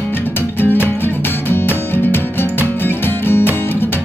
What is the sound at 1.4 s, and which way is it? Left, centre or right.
Music, left.